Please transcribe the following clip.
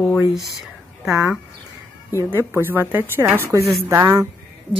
Tá? E eu depois vou até tirar as coisas de